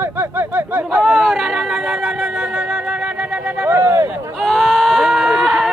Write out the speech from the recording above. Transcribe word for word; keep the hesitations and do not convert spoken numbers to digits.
Oh, ra ra ra ra ra ra ra ra ra ra ra ra.